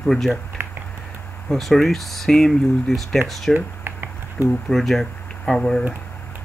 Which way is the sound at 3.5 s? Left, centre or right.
Right.